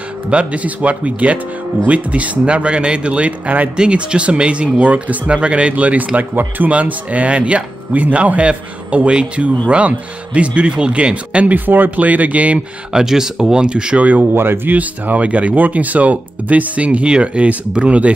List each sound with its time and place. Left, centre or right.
0.3 s speech: right
3.7 s speech: centre
11.5 s speech: right
12.9 s speech: centre
13.9 s speech: right
14.3 s speech: right
14.8 s speech: right